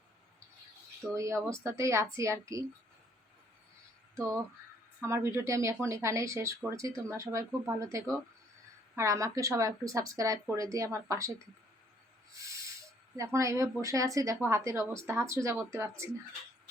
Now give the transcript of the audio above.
তো এই অবস্থাতেই আছি আর কি। তো আমার ভিডিওটি আমি এখন এখানেই শেষ করছি। তোমরা সবাই খুব ভালো থেকো, আর আমাকে সবাই একটু সাবস্ক্রাইব করে দিয়ে আমার পাশে থেকো। এখন এইভাবে বসে আছি, দেখো হাতের অবস্থা, হাত সোজা করতে পারছি না।